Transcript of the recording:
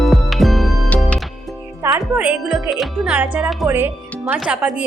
তারপর এগুলোকে একটু নাড়াচাড়া করে মা চাপা দিয়ে।